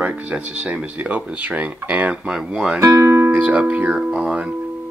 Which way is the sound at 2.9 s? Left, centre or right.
Right.